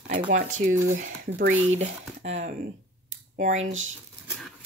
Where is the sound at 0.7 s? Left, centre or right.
Right.